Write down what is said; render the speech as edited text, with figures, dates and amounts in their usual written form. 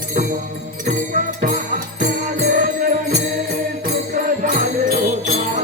सुख झाले.